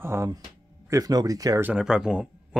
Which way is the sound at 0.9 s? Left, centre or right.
Right.